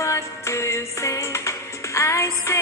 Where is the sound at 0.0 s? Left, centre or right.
Left.